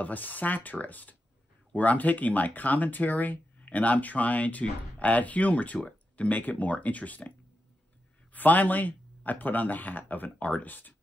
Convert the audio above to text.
Of a satirist, where I'm taking my commentary and I'm trying to add humor to it to make it more interesting. Finally, I put on the hat of an artist.